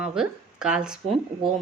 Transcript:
மாவு, 1/4 ஸ்பூன் ஓமம்.